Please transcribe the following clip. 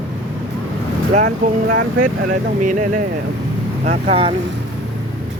ร้านพงร้านเพชรอะไรต้องมีแน่ๆอาคาร